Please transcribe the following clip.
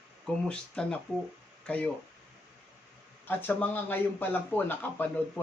Kumusta na po kayo? At sa mga ngayon pa lang po nakapanood po.